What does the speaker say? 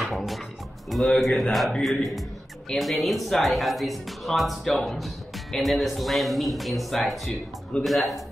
Look at that beauty. And then inside it has these hot stones, and then there's lamb meat inside too. Look at that.